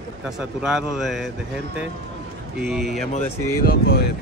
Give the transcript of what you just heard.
Está saturado de gente y hemos decidido pues,